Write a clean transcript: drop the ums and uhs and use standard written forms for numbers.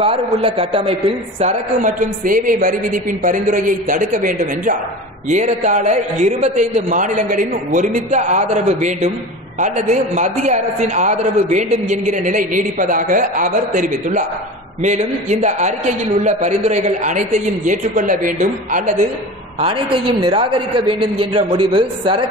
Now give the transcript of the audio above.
இவ்வாறு உள்ள கட்டமைப்பில் சரக்கு மற்றும் சேவை வரி விதிப்பின் பரிந்துரையை தடுக்க வேண்டும் என்றால் ஏறத்தாழ 25 மாநிலங்களின் ஒருமித்த ஆதரவு வேண்டும் அல்லது மத்திய அரசின் ஆதரவு வேண்டும் என்கிற நிலை நீடிப்பதாக அவர் தெரிவித்துள்ளார். மேலும் இந்த அறிக்கையில் உள்ள பரிந்துரைகள் அனைத்தையும் ஏற்றுக்கொள்ள வேண்டும் அல்லது அனைத்தையும் நிராகரிக்க வேண்டும் என்ற முடிவு சரக்கு